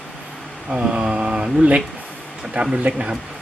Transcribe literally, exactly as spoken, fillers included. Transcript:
เอ่อรุ่นเล็กกันดั้มรุ่นเล็กนะครับ